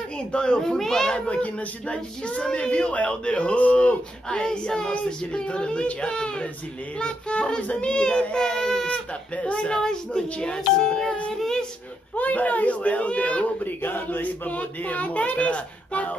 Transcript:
Então eu fui parado aqui na cidade de Somerville, Helder Hall. Aí a nossa diretora do Teatro Brasileiro. Vamos admirar esta peça no Teatro Brasileiro. Valeu, Helder, obrigado aí para poder mostrar.